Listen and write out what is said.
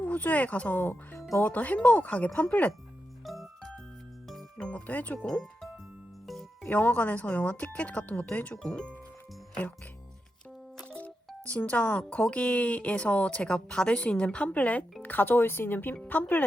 호주에 가서 먹었던 햄버거 가게 팜플렛 이런 것도 해주고, 영화관에서 영화 티켓 같은 것도 해주고, 이렇게 진짜 거기에서 제가 받을 수 있는 팜플렛, 가져올 수 있는 팜플렛.